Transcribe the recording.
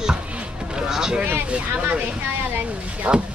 你阿嬷等一下要来你们家。